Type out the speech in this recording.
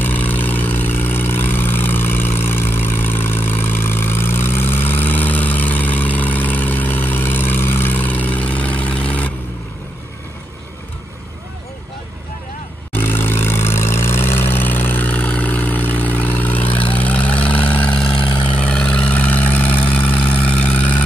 (no speech)